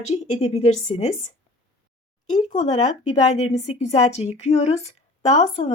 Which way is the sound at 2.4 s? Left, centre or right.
Left.